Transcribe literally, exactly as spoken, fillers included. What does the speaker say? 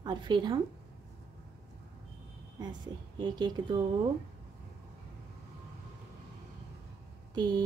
और फिर हम ऐसे एक एक दो तीन।